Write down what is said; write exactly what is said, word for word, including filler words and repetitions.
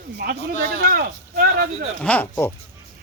মাছগুলো দেখে যাও। হ্যাঁ, ও।